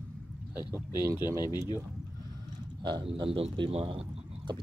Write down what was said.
I hope you enjoy my video. Nandun po yung mga.